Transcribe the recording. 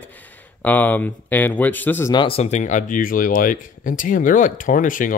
And which this is not something I'd usually like. And damn, they're like tarnishing.